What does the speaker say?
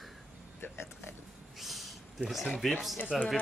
Det er drillet. Det er sådan en vips, der er.